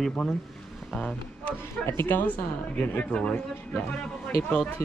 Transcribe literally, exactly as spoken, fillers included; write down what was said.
Were you born in? Um, I think I was uh You're in April, right? Yeah, April.